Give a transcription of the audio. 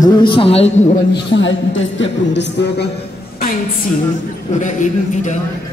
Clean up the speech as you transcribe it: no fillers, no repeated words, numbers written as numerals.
Wohlverhalten oder Nichtverhalten der Bundesbürger einziehen oder eben wieder.